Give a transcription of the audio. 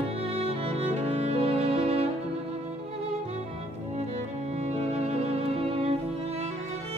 (no speech)